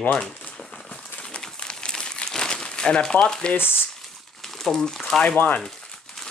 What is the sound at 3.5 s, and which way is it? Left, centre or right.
Speech, left.